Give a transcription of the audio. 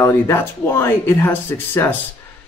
That's why it has success.